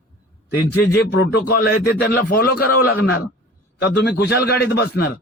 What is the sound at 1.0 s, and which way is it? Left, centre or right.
A man's voice, left.